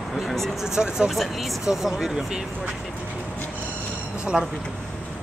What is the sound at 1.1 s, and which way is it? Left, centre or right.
Speech, centre.